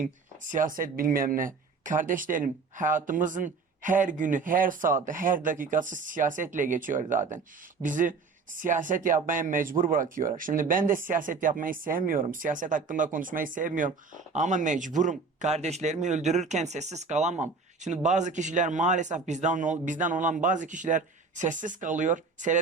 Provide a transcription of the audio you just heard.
Siyaset bilmem ne. Kardeşlerim, hayatımızın her günü, her saati, her dakikası siyasetle geçiyor zaten. Bizi siyaset yapmaya mecbur bırakıyorlar. Şimdi ben de siyaset yapmayı sevmiyorum. Siyaset hakkında konuşmayı sevmiyorum. Ama mecburum. Kardeşlerimi öldürürken sessiz kalamam. Şimdi bazı kişiler maalesef bizden olan bazı kişiler sessiz kalıyor. Sebep